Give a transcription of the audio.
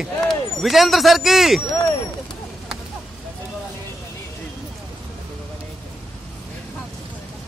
Vijendra sir की।